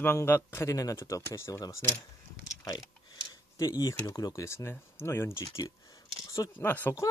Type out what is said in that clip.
番が書いてないのはちょっと悔しいでございますね。はい。で、EF66 ですね。の49。まあ、そこ。